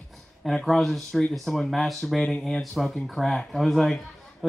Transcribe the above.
And across the street is someone masturbating and smoking crack. I was like,